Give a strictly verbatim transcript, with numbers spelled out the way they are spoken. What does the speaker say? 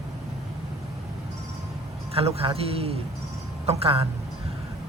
ท่านลูกค้าที่ ต้องการ